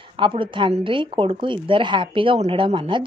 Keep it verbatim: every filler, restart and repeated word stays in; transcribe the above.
అప్పుడు తండ్రి కొడుకు ఇద్దరు హ్యాపీగా ఉండడం అన్నది.